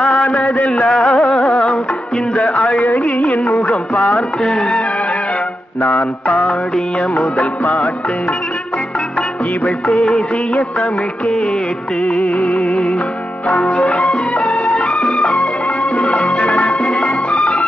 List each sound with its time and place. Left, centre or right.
0.0 s a sound: left
0.8 s music: centre
1.5 s music: centre
2.3 s a sound: left
3.6 s music: left
4.1 s music: centre
7.3 s music: left
10.0 s music of bollywood: centre
12.1 s music: left
13.7 s music: left